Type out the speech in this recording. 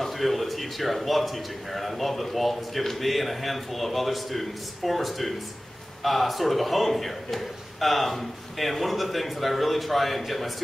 To be able to teach here. I love teaching here, and I love that Walt has given me and a handful of other students, former students, sort of a home here. And one of the things that I really try and get my students